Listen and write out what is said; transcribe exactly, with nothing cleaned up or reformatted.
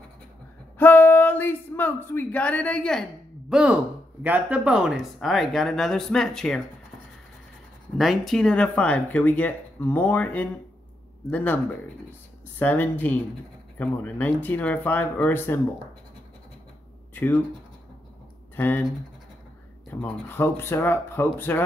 Holy smokes, we got it again. Boom. Got the bonus. All right, got another smash here. nineteen and a five. Can we get more in the numbers? seventeen. Come on, a nineteen or a five or a symbol. two, ten. Come on, hopes are up, hopes are up.